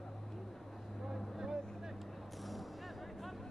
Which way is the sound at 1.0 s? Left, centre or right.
Centre.